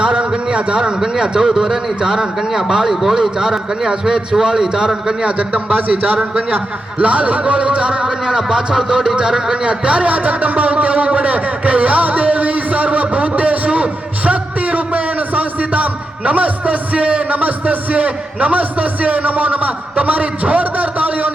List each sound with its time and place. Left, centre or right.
0.0 s a sound: right
1.0 s a man's voice: centre
2.9 s speech: centre
3.8 s a man's voice: right
5.2 s a man's voice: right
7.0 s speech: right
8.3 s a man's voice: right
9.6 s a man's voice: right